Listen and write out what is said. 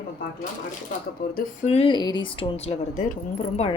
நம்ம பார்க்கலாம். அடுத்து பார்க்க போகிறது ஃபுல் ஏடி ஸ்டோன்ஸில் வருது. ரொம்ப ரொம்ப.